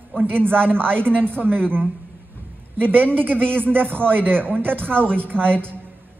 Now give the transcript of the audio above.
Und in seinem eigenen Vermögen. Lebendige Wesen der Freude und der Traurigkeit.